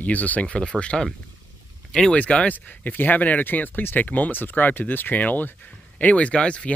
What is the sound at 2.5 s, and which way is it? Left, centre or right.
Speech, left.